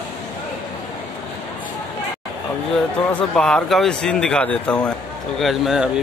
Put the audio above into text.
अब जो है थोड़ा सा बाहर का भी सीन दिखा देता हूँ। तो गाइस मैं अभी।